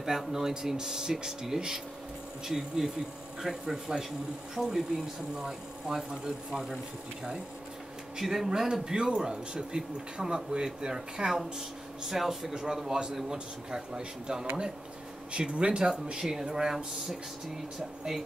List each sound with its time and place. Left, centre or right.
0.3 s speech: centre
8.2 s speech: centre; by 15.9 s right
16.1 s speech: centre